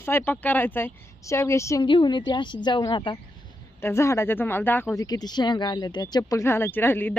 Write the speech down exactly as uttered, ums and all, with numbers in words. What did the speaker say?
स्वयंपाक करायचा आहे. शेवग्या शेंग घेऊन येते अशी जाऊन आता. त्या झाडाच्या तुम्हाला दाखवते किती शेंगा आल्या त्या. चप्पल घालायची राहिली.